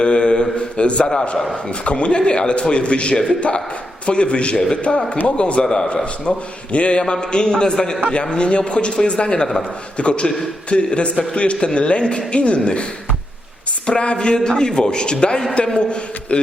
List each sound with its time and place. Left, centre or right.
0.0 s mantra: left
0.8 s a man's voice: left
5.6 s a man's voice: left
6.2 s a man's voice: left
13.8 s a man's voice: left